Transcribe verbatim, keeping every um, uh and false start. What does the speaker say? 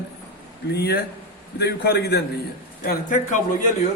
Linye, bir de yukarı giden linye. Yani tek kablo geliyor.